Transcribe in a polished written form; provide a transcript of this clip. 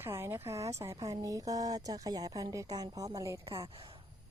ขายนะคะ สายพันธุ์นี้ก็จะขยายพันธุ์โดยการเพาะเมล็ดค่ะ